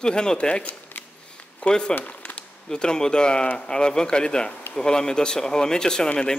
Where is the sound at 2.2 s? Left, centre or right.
Left.